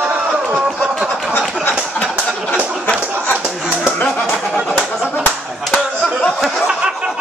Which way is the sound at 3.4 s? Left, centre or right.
Centre.